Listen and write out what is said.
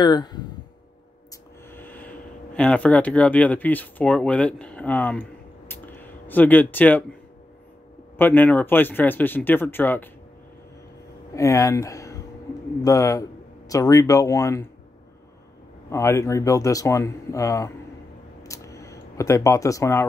And I forgot to grab the other piece for it with it. This is a good tip. Putting in a replacement transmission, different truck, and it's a rebuilt one. I didn't rebuild this one, but they bought this one out.